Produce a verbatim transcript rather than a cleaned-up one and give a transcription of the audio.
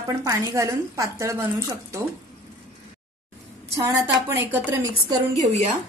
आपण पाणी घालून पातळ बनवू शकतो. छान आता आपण एकत्र मिक्स करून घेऊया.